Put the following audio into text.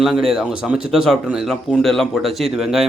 கிடையாது. அவங்க சமைச்சிட்டா சாப்பிட்றணும். இதெல்லாம் பூண்டு எல்லாம் போட்டாச்சு. இது வெங்காயம்.